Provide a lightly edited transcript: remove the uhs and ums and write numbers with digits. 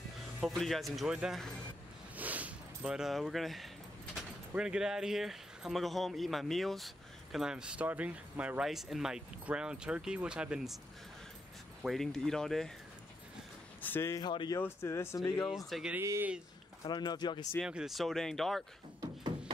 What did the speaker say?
Hopefully you guys enjoyed that. But we're gonna get out of here. I'm gonna go home, eat my meals, because I am starving. My rice and my ground turkey, which I've been waiting to eat all day. Say adios to this amigo. Take it easy. I don't know if y'all can see him because it's so dang dark.